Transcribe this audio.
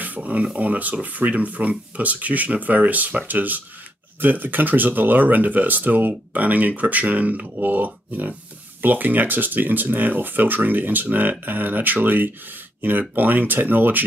On a sort of freedom from persecution of various factors. The countries at the lower end of it are still banning encryption or, you know, blocking access to the internet or filtering the internet and actually, you know, buying technology.